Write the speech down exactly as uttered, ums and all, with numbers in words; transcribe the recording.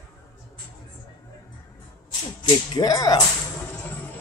Good girl.